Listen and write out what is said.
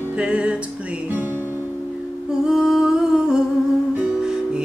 Prepare to bleed. Ooh.